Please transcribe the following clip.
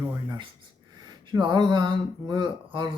Oynarsınız. Şimdi Ardahanlı.